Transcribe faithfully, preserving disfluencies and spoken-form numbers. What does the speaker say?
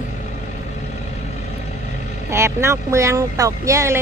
แถบนอกเมืองตกเยอะเลย.